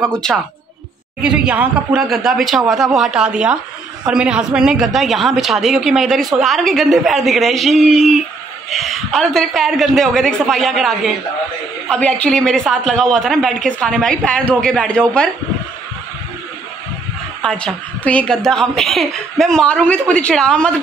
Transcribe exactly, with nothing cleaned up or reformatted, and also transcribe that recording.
गुच्छा कि जो यहाँ का पूरा गद्दा बिछा हुआ था वो हटा दिया और मेरे हस्बैंड ने गद्दा यहाँ बिछा दिया क्योंकि मैं इधर ही सो। यार के गंदे पैर दिख रहे हैं, शी. अरे तेरे पैर गंदे हो गए, देख सफाइयाँ करा के। अभी एक्चुअली मेरे साथ लगा हुआ था ना बेड के खाने में, आई पैर धो के बैठ जाओ ऊपर। अच्छा तो ये गद्दा हमने, मैं मारूंगी तो मुझे चिढ़ा मत।